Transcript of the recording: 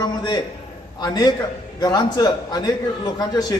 मध्ये अनेक घरांचं, अनेक लोकांच्या शेती.